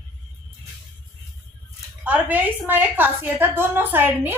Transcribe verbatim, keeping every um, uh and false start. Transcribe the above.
और वे इसमें एक खासियत है, दोनों साइड नहीं।